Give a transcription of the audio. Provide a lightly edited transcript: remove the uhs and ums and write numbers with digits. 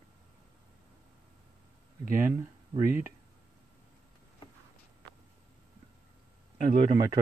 Again, read. I loaded my truck.